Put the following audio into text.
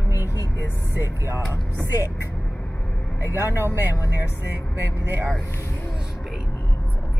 Me, he is sick, y'all. Sick. And y'all know men, when they're sick, baby, they are huge babies. Okay.